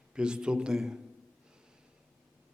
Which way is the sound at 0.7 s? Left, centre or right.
Centre.